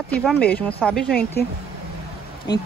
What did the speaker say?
Ativa mesmo, sabe, gente?